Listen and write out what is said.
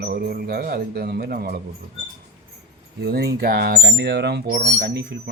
ஒரு விரலுக்காக அதுக்கு தகுந்த மாதிரி நம்ம வலை போட்டிருக்கோம். இது வந்து நீங்கள் கண்ணி தவறாமல் போடுறோம், கண்ணி ஃபில்.